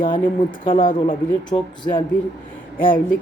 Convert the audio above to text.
Yani mıntıkalar da olabilir. Çok güzel bir evlilik.